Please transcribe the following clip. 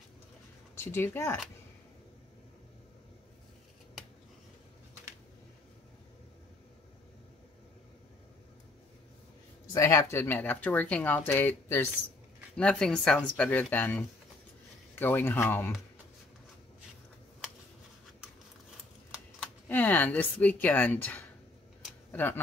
to do that. Because I have to admit, after working all day, there's nothing sounds better than going home. And this weekend, I don't know.